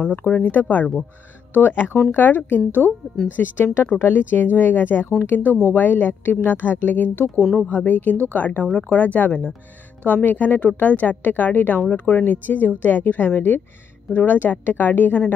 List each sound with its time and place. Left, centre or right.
0.1 s a woman's voice: left